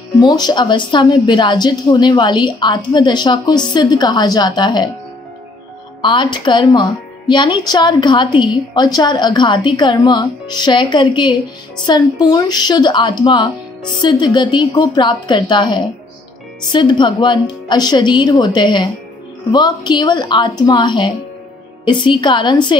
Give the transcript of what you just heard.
मोक्ष अवस्था में विराजित होने वाली आत्मदशा को सिद्ध कहा जाता है। 8 कर्म यानी 4 घाती और 4 अघाती कर्म क्षय करके संपूर्ण शुद्ध आत्मा सिद्ध गति को प्राप्त करता है। सिद्ध भगवंत अशरीर होते हैं, वह केवल आत्मा है। इसी कारण से।